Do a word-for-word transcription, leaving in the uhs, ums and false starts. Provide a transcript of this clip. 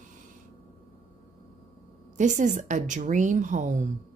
This is a dream home.